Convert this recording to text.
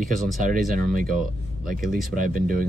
Because on Saturdays I normally go, like at least what I've been doing.